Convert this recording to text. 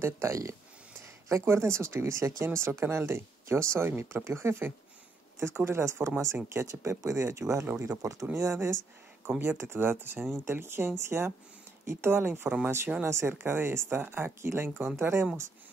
Detalle. Recuerden suscribirse aquí en nuestro canal de Yo Soy Mi Propio Jefe. Descubre las formas en que HP puede ayudarlo a abrir oportunidades, convierte tus datos en inteligencia y toda la información acerca de esta aquí la encontraremos.